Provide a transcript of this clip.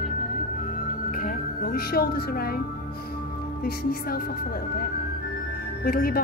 Okay, roll your shoulders around. Loosen yourself off a little bit. Wiggle your